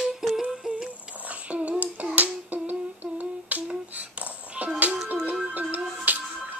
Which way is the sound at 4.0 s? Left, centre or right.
Right.